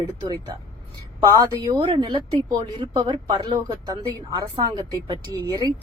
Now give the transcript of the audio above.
எடுத்துரைத்தார். பாதையோர நிலத்தை போல் இருப்பவர் பரலோக தந்தையின் அரசாங்கத்தை பற்றிய இறை